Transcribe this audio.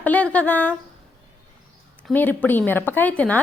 చెప్పలేదు కదా. మీరు ఇప్పుడు ఈ మిరపకాయ తినాలి.